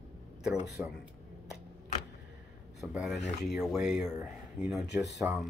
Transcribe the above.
Throw some bad energy your way, or, you know, just